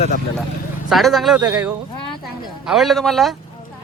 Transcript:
आपल्याला साड्या चांगल्या होत्या काय हो? आवडलं तुम्हाला?